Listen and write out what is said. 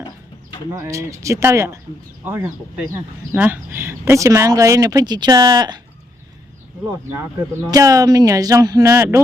Chỉ tao vậy. Nè, thế chỉ mang cái này phải chỉ cho mình nhỏ rong nó đủ.